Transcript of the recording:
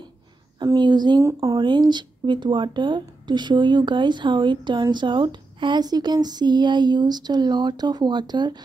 I'm using orange with water to show you guys how it turns out. As you can see, I used a lot of water.